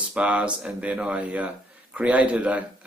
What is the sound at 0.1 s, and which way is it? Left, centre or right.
Speech, right.